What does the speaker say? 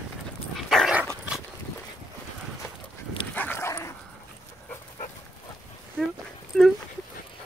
No.